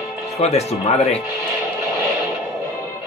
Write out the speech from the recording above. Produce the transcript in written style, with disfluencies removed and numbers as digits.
Hijo de su madre.